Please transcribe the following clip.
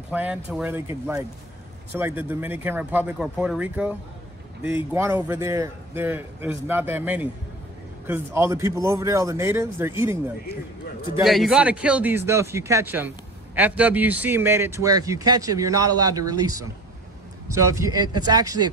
Plan to where they could like, so like the Dominican Republic or Puerto Rico, the iguana over there, there's not that many. Because all the people over there, all the natives, they're eating them. Yeah, you got to kill these though if you catch them. FWC made it to where if you catch them, you're not allowed to release them. So if you, it's actually a